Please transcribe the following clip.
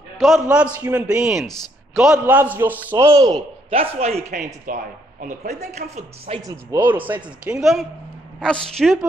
God loves human beings. God loves your soul. That's why he came to die on the cross. He didn't come for Satan's world or Satan's kingdom. How stupid.